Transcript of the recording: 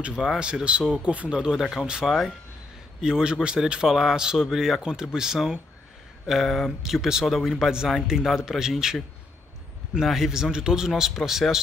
Wasser, eu sou cofundador da Accountify e hoje eu gostaria de falar sobre a contribuição que o pessoal da Winning by Design tem dado para a gente na revisão de todos os nossos processos.